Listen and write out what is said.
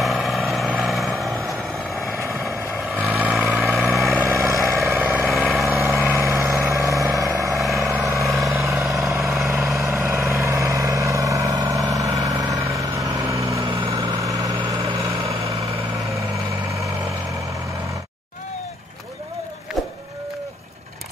(no speech)